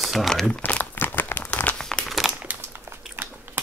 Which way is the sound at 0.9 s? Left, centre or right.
Left.